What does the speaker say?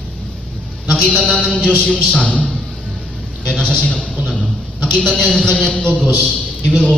Nakita na ng Diyos yung Son, kaya nasa sinapupunan, no? Nakita niya sa kanya Logos, He will